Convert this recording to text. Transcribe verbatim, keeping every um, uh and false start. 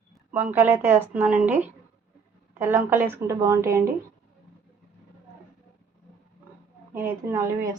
వంకాయలు అయితే వేస్తున్నానండి. తెల్ల వంకాయలు వేసుకుంటే బాగుంటాయండి. నేనైతే నల్లవి వేస్తాను.